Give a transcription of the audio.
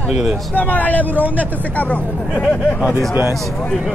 Look at this. Oh, these guys.